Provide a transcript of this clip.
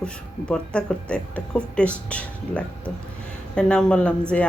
খুব ভর্তা করতে একটা খুব টেস্ট লাগতো। এর নাম বললাম যে।